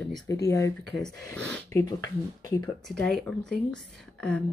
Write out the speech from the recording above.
This video because people can keep up to date on things.